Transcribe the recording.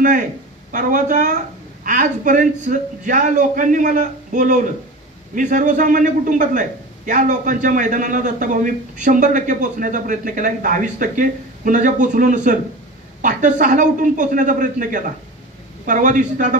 नाही. परवाचा आजपर्यंत ज्या लोकांनी मला बोलवलं, मी सर्वसामान्य कुटुंबातला आहे, त्या लोकांच्या मैदानाला दत्ताभाऊ मी 100% पोचण्याचा प्रयत्न केला. 10-20% कुणाच्या पोचलो नसेल, पहाटे 6ला उठून पोचण्याचा प्रयत्न केला. परवा दिवशी दादा.